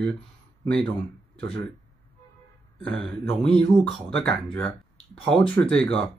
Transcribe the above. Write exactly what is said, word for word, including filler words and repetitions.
于那种就是嗯容易入口的感觉。抛去这个。